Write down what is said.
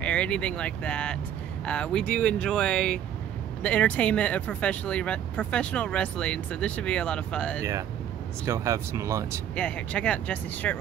Anything like that. We do enjoy the entertainment of professional wrestling, so this should be a lot of fun. Yeah, let's go have some lunch. Yeah, here, check out Jesse's shirt.